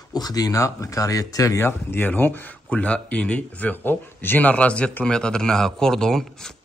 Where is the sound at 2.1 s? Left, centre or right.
Left.